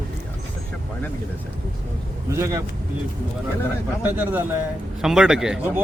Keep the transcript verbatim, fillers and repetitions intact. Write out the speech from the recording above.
अक्षरशः पाण्यात गेले साहेब. म्हणजे काय, म्हणजे भ्रष्टाचार झालाय? शंभर टक्के. मग.